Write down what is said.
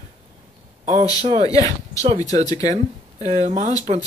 Og så, ja, så er vi taget til Cannes. Meget spontant.